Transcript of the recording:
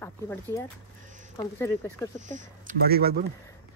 आपकी मर्जी यार, हम तो सिर्फ रिक्वेस्ट कर सकते हैं। बाकी एक बात बोलूं?